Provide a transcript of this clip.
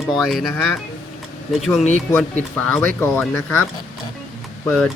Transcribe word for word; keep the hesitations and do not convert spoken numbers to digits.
บ่อยๆนะฮะ ในช่วงนี้ควรปิดฝาไว้ก่อนนะครับ เปิด